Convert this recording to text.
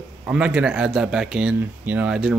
I'm not gonna add that back in. You know, I didn't.